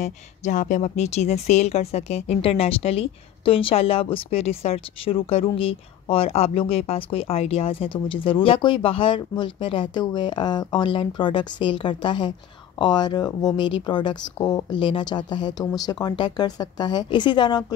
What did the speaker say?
जहाँ पे हम अपनी चीज़ें सेल कर सकें इंटरनेशनली। तो इंशाअल्लाह अब उस पर रिसर्च शुरू करूँगी और आप लोगों के पास कोई आइडियाज़ हैं तो मुझे ज़रूर, या कोई बाहर मुल्क में रहते हुए online product sale करता है और वो मेरी प्रोडक्ट्स को लेना चाहता है तो मुझसे कांटेक्ट कर सकता है। इसी तरह।